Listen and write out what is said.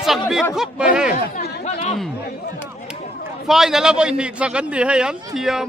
Chak bik khawp mai hei. Final a vawi hnih chak an ni hei, an thiam.